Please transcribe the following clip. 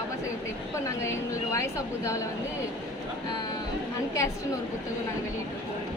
பாபா சாஹேப் இப்போ நாங்கள் எங்களோட வாய்ஸ் ஆஃப் புத்தாவில் வந்து அன்கேஸ்ட்னு ஒரு புத்தகம் நாங்கள் வெளியிட்டிருக்கோம்.